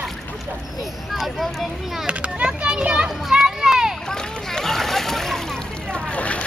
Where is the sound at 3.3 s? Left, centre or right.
Centre.